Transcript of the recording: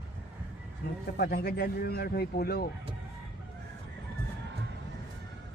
Tapat hanggang dyan lang sa pulo.